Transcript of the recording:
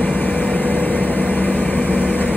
(no speech)